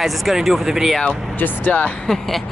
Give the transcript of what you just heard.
Guys, it's gonna do it for the video. Just,